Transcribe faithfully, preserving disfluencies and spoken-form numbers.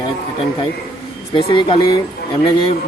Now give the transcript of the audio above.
Attend થાય. Specifically એમને જે.